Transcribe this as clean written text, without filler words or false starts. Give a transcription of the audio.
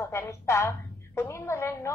De amistad, poniéndole el